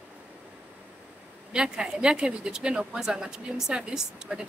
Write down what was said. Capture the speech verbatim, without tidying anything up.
Emyaka emyaka ebiri gye tugenda okuweza nga tuli mu service, tubadde.